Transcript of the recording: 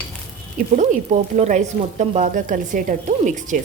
ఇప్పుడు ఈ పోపులో రైస్ మొత్తం బాగా కలిసేటట్టు మిక్స్.